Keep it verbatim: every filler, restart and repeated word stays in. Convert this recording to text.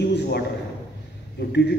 Use water है, जो T.